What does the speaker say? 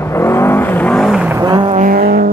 (no speech)